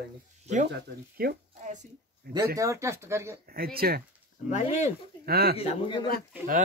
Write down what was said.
क्यों क्यों? देखते हो टेस्ट करके। अच्छा। हाँ।